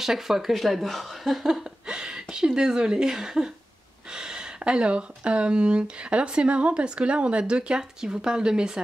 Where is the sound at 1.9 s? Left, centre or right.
Centre.